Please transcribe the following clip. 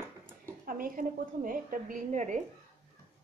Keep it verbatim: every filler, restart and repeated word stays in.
আমি এখানে প্রথমে একটা ব্লেন্ডারে।